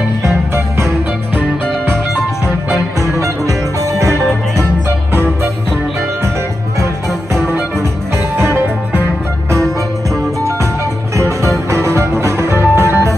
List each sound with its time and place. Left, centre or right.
3.0 s music: right
4.1 s music: left
8.4 s music: right
11.1 s music: right